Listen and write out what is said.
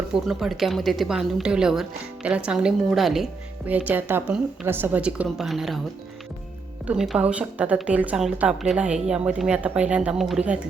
पूर्ण फडक्यामध्ये ते बांधून ठेवल्यावर त्याला चांगले मोड आले. याची आता आपण रस्साभाजी करून पाहणार आहोत. तुम्ही पाहू शकता, आता तेल चांगलं तापलेलं आहे. यामध्ये मी आता पहिल्यांदा मोहरी घातली.